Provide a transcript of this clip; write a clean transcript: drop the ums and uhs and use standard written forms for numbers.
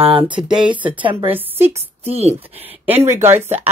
Today, September 16th, in regards to